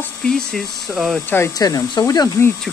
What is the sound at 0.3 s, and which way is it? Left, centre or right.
Speech, centre.